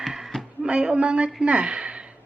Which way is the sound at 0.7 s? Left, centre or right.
Centre.